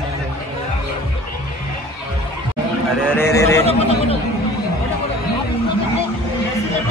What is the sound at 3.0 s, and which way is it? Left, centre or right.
Speech, centre.